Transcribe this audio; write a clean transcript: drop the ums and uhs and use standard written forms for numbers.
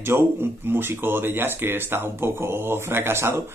Joe, un músico de jazz que está un poco fracasado.